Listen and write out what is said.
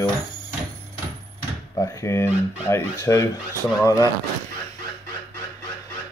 Back in 82, something like that.